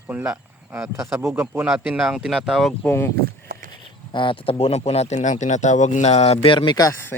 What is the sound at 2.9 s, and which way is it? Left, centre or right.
Speech, left.